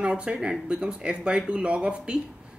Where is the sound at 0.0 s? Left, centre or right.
Centre.